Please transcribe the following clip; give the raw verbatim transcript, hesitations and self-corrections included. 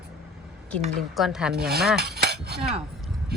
กินลิงก้อนทำอย่างมาก อ้าว